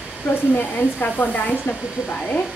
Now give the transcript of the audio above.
Proximal ends က condyles နှစ်ခုဖြစ်ပါတယ်။